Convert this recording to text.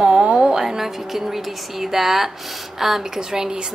I don't know if you can really see that, because Randy's